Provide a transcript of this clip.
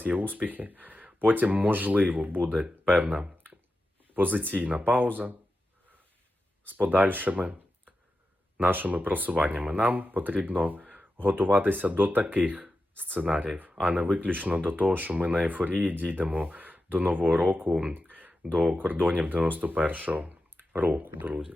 Є успіхи. Потім, можливо, буде певна позиційна пауза з подальшими нашими просуваннями. Нам потрібно готуватися до таких сценаріїв, а не виключно до того, що ми на ейфорії дійдемо до нового року, до кордонів 91-го року, друзі.